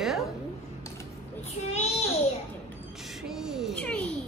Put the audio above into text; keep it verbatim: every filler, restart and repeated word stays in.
Three. Three. Three.